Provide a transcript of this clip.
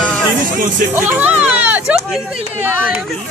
Deniz konsepti. Oha, çok güzel.